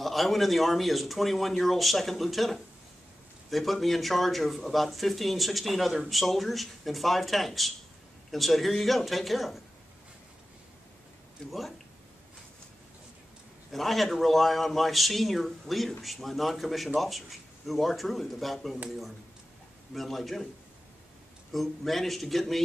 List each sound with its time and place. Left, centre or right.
0.0 s speech: centre
11.4 s speech: centre
13.7 s speech: centre
19.9 s speech: centre
21.5 s speech: centre